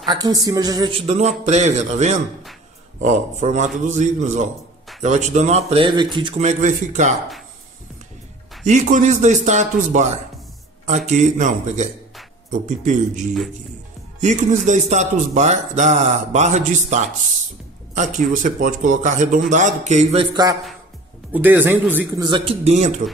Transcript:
Aqui em cima já vai te dando uma prévia, tá vendo? Ó, formato dos ícones, ó. Já vai te dando uma prévia aqui de como é que vai ficar. Ícones da status bar. Aqui, não, peguei. Eu me perdi aqui. Ícones da status bar, da barra de status. Aqui você pode colocar arredondado, que aí vai ficar o desenho dos ícones aqui dentro.